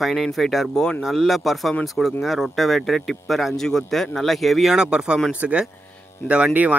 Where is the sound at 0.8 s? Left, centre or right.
Centre.